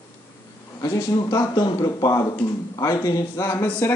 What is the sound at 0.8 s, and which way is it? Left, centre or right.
Speech, left.